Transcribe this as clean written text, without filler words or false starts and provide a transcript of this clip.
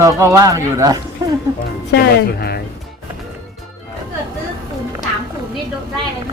เราก็ว่างอยู่นะ ใช่ สุดท้าย เกิดซื้อ030นี่ได้เลย.